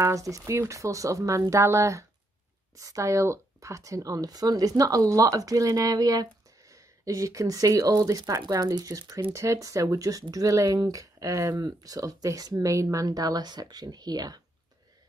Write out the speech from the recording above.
Has this beautiful sort of mandala style pattern on the front. There's not a lot of drilling area. As you can see, all this background is just printed, so we're just drilling sort of this main mandala section here.